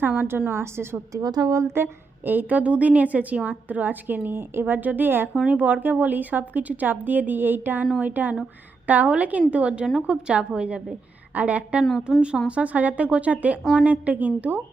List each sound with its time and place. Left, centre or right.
0.2 s a woman's voice: right
1.1 s a woman's voice: right
1.6 s a woman's voice: right
5.5 s a woman's voice: right
12.1 s a woman's voice: centre
12.5 s a woman's voice: right